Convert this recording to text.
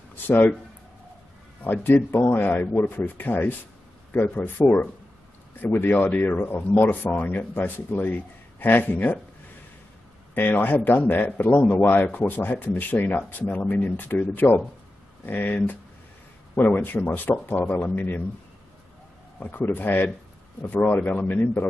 So I did buy a waterproof case, GoPro, for it, with the idea of modifying it, basically hacking it. And I have done that, but along the way, of course, I had to machine up some aluminium to do the job. And when I went through my stockpile of aluminium, I could have had a variety of aluminium, but I